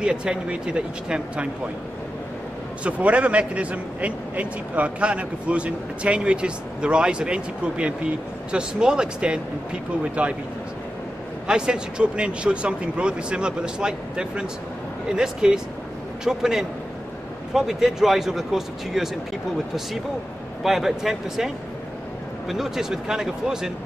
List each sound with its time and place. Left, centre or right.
0.0 s a man's voice: centre
2.8 s a man's voice: centre
11.4 s a man's voice: centre
20.6 s speech: centre
22.5 s a man's voice: centre